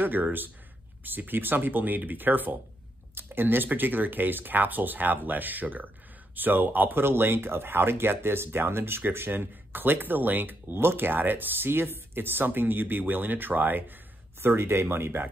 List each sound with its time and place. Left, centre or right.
0.0 s speech: right
14.4 s speech: right